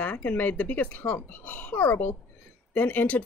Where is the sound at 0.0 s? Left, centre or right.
Left.